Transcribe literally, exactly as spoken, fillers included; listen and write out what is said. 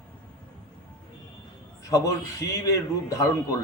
সবর শিবের রূপ ধারণ করলেন।